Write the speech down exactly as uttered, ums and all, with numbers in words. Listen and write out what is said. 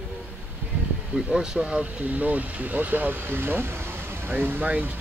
We also have to note, we also have to know in mind.